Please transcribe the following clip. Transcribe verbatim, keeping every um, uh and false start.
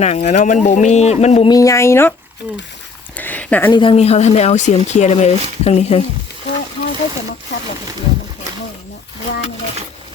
หนังอะเนาะมันบ่มีมันบ่มีใยเนาะ อืม นะอันนี้ทางนี้เขาทันได้เอาเสียมเคลียร์ได้ไหมเอ่ยทางนี้ทาง ค่อยค่อยจะมักชัดแบบเดียวมันแข็งห้องเนาะว่านี่แหละ